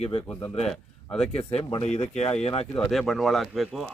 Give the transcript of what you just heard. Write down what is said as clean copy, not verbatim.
ಬೇಕು ಅಂತಂದರೆ ಅದಕ್ಕೆ ಸೇಮ್ ಇದಕ್ಕೆ ಏನು ಹಾಕಿದ್ರು ಅದೇ ಬಂಡವಾಳ ಹಾಕಬೇಕು.